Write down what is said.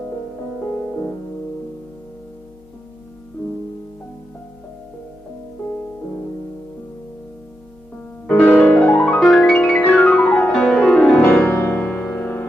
(no speech)